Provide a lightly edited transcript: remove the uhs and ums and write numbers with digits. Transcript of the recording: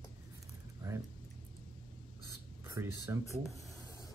All right, it's pretty simple.